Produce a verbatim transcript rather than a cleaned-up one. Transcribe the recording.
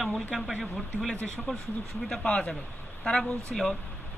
মূল ক্যাম্পাসে ভর্তি হলে যে সকল সুযোগ সুবিধা পাওয়া যাবে, তারা বলছিল।